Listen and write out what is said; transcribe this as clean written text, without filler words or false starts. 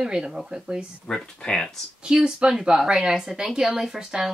Read them real quick, please. Ripped pants. Cue SpongeBob. Right now I said, thank you, Emily, for styling.